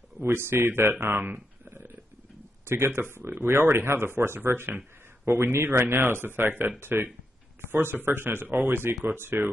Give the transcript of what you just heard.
We see that to get the, we already have the force of friction. What we need right now is the fact that force of friction is always equal to